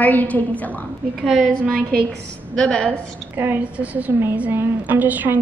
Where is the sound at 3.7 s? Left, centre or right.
Right.